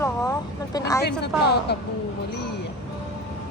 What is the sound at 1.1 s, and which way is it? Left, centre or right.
Speech, left.